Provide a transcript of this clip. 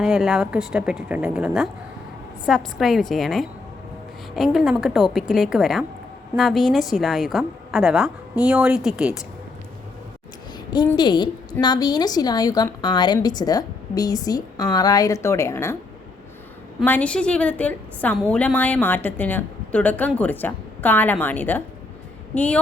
എല്ലാവർക്കും ഇഷ്ടപ്പെട്ടിട്ടുണ്ടെങ്കിലൊന്ന് സബ്സ്ക്രൈബ് ചെയ്യണേ. എങ്കിൽ നമുക്ക് ടോപ്പിക്കിലേക്ക് വരാം. നവീന ശിലായുഗം അഥവാ നിയോലിത്തിക് ഏജ്. ഇന്ത്യയിൽ നവീന ശിലായുഗം ആരംഭിച്ചത് BC 6000-ത്തോടെയാണ്. മനുഷ്യജീവിതത്തിൽ സമൂലമായ മാറ്റത്തിന് തുടക്കം കുറിച്ച കാലമാണിത്.